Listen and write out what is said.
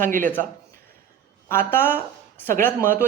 सांगेल याचा. आता सगळ्यात महत्त्वाची.